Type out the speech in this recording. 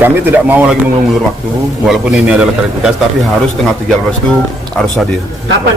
Kami tidak mau lagi mengulur-ulur waktu, walaupun ini adalah klarifikasi, tapi harus tanggal 13 itu harus hadir. Kapan?